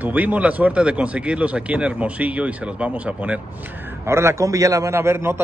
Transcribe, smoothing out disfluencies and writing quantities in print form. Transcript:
Tuvimos la suerte de conseguirlos aquí en Hermosillo y se los vamos a poner. Ahora la combi ya la van a ver no tan